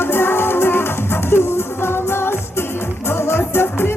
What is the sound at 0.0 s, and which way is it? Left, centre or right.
Music, left.